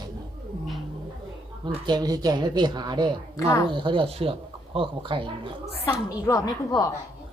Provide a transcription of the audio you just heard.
มันแจ้งที่แจ้งได้ตีหาเด้นอกเขาเรียกเชือกพ่อเขาไข่นะ ซ้ำอีกรอบไหมคุณพ่อ